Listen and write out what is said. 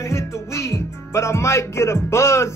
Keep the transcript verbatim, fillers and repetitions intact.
Hit the weed, but I might get a buzz.